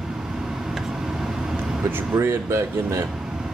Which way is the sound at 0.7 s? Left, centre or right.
Centre.